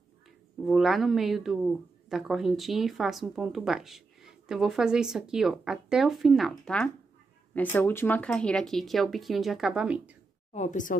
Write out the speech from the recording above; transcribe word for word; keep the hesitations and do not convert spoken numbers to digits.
Vou lá no meio do, da correntinha e faço um ponto baixo. Então, vou fazer isso aqui, ó, até o final, tá? Nessa última carreira aqui, que é o biquinho de acabamento. Ó, pessoal,